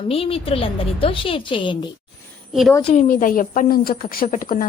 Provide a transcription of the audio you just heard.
మీ మిత్రులందరితో share చేయండి. ఈరోజు మీ మీద ఎప్పటి నుంచో కక్ష పెట్టుకున్న